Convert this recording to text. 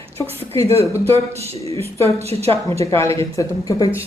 Çok sıkıydı. Bu dört diş, üst dört dişi çarpmayacak hale getirdim. Köpek dişi.